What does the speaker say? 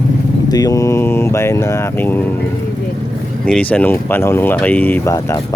Ito yung bayan na aking nilisan nung panahon nung ako'y bata pa.